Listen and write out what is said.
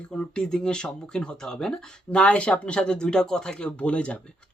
কোনো টিজিংয়ের সম্মুখীন হতে হবে না, না এসে আপনার সাথে দুইটা কথা কেউ বলে যাবে।